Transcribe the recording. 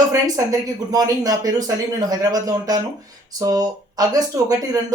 Hello friends, అందరికీ good morning. నా పేరు సలీం, నేను హైదరాబాద్లో ఉంటాను. So August 1, 2,